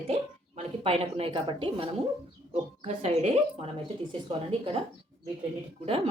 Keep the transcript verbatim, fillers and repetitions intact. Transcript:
అయితే మనకి పైనకున్నాయి కాబట్టి మనము ఒక్క సైడే మనమైతే తీసేసుకోవాలండి. ఇక్కడ వీటి కూడా.